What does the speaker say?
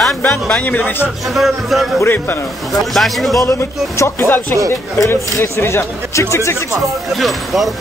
Ben yemedim hiç. Buraya bir tane. Ben şimdi balığımı çok güzel bir şekilde ölümsüzleştireceğim. Çık çık çık çık.